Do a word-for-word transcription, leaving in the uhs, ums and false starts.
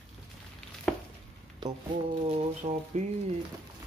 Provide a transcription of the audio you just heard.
Toko Shopee.